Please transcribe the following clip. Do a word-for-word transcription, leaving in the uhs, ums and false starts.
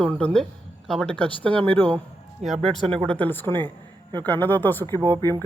ఉంటుంది. కాబట్టి ఖచ్చితంగా మీరు ఈ అప్డేట్స్ అన్ని కూడా తెలుసుకుని ఈ యొక్క అన్నదాత సుఖీభవ పిఎం.